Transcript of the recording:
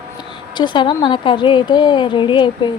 చూసారా, మన కర్రీ అయితే రెడీ అయిపోయింది.